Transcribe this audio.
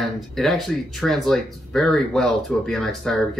And it actually translates very well to a BMX tire.